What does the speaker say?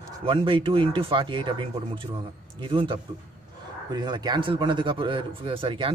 1/2 into 48 அப்படின்னு போட்டு முடிச்சிருவாங்க. இதுவும் தப்பு, புரியுதுங்களா? கேன்சல் பண்ணதுக்கு அப்புறம், சாரி.